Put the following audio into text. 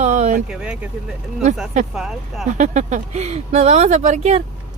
Para que vean que sí nos hace falta. Nos vamos a parquear.